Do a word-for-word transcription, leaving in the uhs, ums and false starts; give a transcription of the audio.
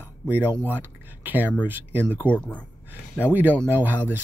We don't want cameras in the courtroom. Now, we don't know how this